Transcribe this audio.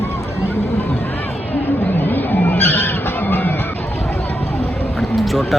அடுத்து சோட்டா.